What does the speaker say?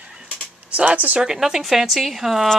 So that's a circuit, nothing fancy.